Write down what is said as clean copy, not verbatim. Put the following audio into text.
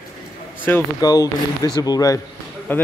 Silver, gold and invisible red.